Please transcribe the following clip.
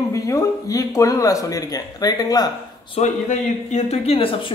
பியும் ஈக்குவல்னு நான் சொல்லியிருக்கேன், ரைட்டுங்களா? ஸோ இதை தூக்கி இந்த சப்ஸ்டியூட்.